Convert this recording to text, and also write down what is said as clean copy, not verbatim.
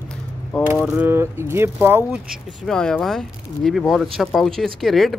और ये पाउच इसमें आया हुआ है, ये भी बहुत अच्छा पाउच है। इसके रेट।